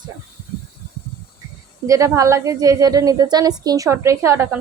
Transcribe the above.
যেটা ভালো লাগে, যে যেটা নিতে চান স্ক্রিনশট রেখে অর্ডার।